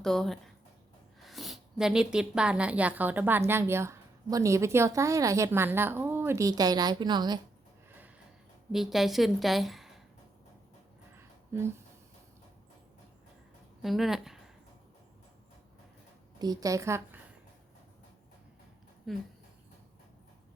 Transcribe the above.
ตัว เดี๋ยวนี้ติดบ้านละอยากเข้าแต่บ้านอย่างเดียวบ่หนีไปเที่ยวไสละเฮ็ดหมันแล้วโอ้ยดีใจหลายพี่น้องเอ้ย ดีใจชื่นใจ นั่นด้วยนะ ดีใจคัก